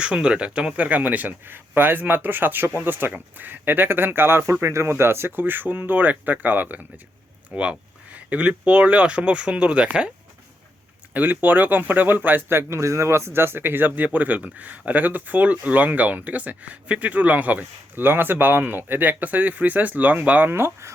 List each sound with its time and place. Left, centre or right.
0.0 s speech: right
0.9 s speech: right
4.6 s speech: right
5.4 s speech: right
7.5 s speech: right
11.1 s speech: right
12.6 s speech: right
18.0 s speech: right
20.5 s speech: right